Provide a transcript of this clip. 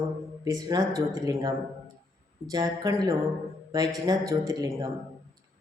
విశ్వనాథ్ జ్యోతిర్లింగం, జార్ఖండ్లో వైద్యనాథ్ జ్యోతిర్లింగం.